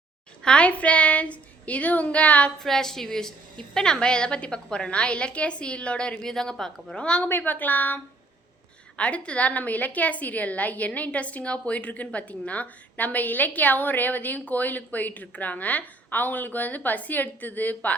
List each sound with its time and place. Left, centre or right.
0.4 s a woman's voice: left
2.6 s a woman's voice: centre
6.2 s speech: centre
6.9 s a woman's voice: centre
7.4 s a woman's voice: left
9.0 s a woman's voice: left